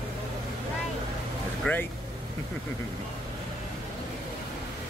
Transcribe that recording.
Great. It's great.